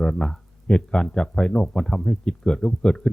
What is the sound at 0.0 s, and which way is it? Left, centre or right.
Speech, centre.